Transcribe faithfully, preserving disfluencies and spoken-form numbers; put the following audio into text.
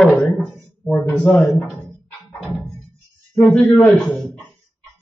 Drawing or design configuration.